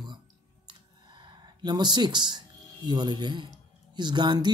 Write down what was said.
होगा। नंबर 6, ये वाला जो है, इस गांधी।